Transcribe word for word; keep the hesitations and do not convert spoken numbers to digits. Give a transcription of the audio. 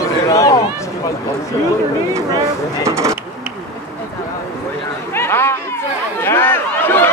Use your knee, ref.